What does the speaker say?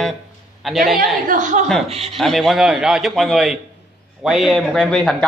Anh ra đây nha. Tạm biệt mọi người. Rồi chúc mọi người quay một MV thành công.